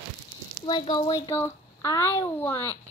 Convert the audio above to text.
Wiggle, wiggle. I want.